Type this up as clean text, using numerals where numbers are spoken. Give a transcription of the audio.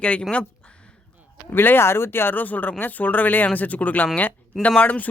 கிடைக்குங்க. விலை 66 ரூபா சொல்கிறோங்க. சொல்கிற விலையை அனுசரித்து கொடுக்கலாமுங்க. இந்த மாடும்.